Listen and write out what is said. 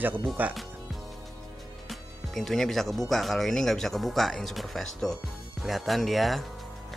Bisa kebuka. Pintunya bisa kebuka. Kalau ini nggak bisa kebuka, ini Superfast tuh. Kelihatan dia.